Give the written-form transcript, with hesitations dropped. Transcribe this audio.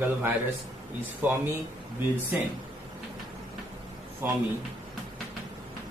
Virus is fomivirsen. Fomivirsen.